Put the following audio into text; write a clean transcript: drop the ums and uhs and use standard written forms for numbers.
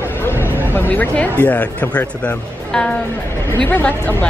When we were kids? Yeah, compared to them. We were left alone.